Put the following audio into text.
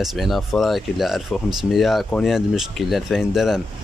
70000 فرانك، كاين 1500، كونيان دمشق كاين 2000 درهم.